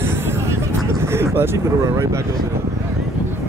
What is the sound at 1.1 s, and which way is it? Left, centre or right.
Speech, right.